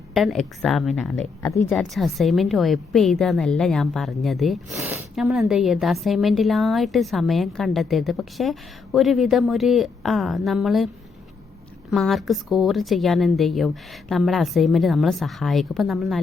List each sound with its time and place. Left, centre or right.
0.1 s a woman's voice: centre
11.9 s a woman's voice: centre